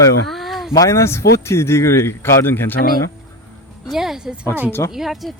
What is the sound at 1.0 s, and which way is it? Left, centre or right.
Speech, left.